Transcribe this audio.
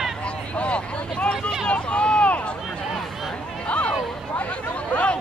Oh!